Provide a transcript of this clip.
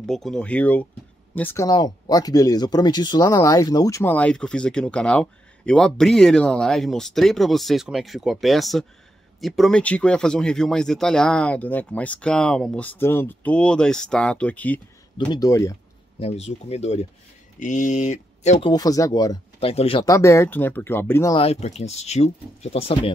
Boku no Hero nesse canal. Olha que beleza, eu prometi isso lá na live, na última live que eu fiz aqui no canal. Eu abri ele na live, mostrei pra vocês como é que ficou a peça e prometi que eu ia fazer um review mais detalhado, né, com mais calma, mostrando toda a estátua aqui do Midoriya, né, o Izuku Midoriya. E é o que eu vou fazer agora, tá? Então ele já tá aberto, né, porque eu abri na live, pra quem assistiu já tá sabendo.